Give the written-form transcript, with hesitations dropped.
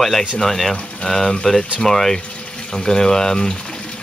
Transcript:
Quite late at night now, but tomorrow I'm going to